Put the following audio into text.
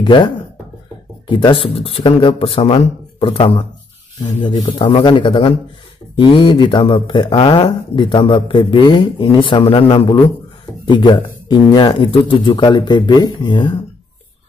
Kita substitusikan ke persamaan pertama. Nah, jadi pertama kan dikatakan I ditambah PA ditambah PB ini sama dengan 63. I-nya itu 7 kali PB ya.